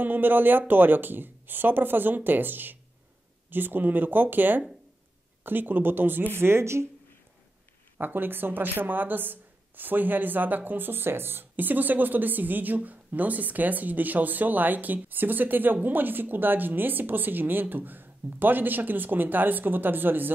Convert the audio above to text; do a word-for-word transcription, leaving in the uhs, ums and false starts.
Um número aleatório aqui, só para fazer um teste. Disco um número qualquer, clico no botãozinho verde, a conexão para chamadas foi realizada com sucesso. E se você gostou desse vídeo, não se esquece de deixar o seu like. Se você teve alguma dificuldade nesse procedimento, pode deixar aqui nos comentários que eu vou estar visualizando.